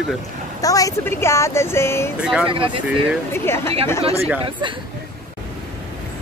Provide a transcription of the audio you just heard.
Então é isso, obrigada, gente. Obrigado você. Obrigada. Muito obrigado.